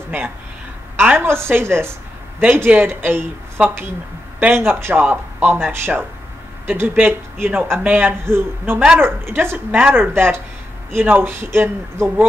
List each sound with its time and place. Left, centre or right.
1.1 s a woman's voice: right